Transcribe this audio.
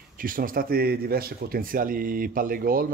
Ci sono state diverse potenziali palle gol.